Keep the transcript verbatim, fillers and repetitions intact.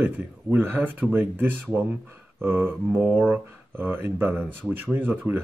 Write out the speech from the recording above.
We'll have to make this one uh, more uh, in balance, which means that we'll